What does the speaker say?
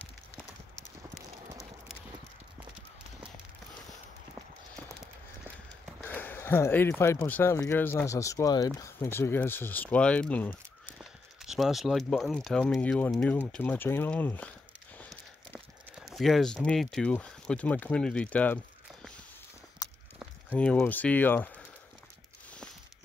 85% of you guys not subscribed. Make sure you guys subscribe and smash the like button. Tell me you are new to my channel. And if you guys need to, go to my community tab and you will see.